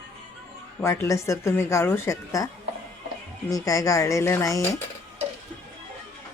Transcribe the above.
वाटलंच तर तुम्ही गाळू शकता, मी काय गाळलेलं नाही आहे.